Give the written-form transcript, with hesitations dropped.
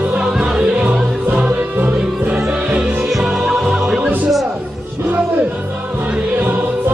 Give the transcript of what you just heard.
Jeszcze raz, śpiewamy!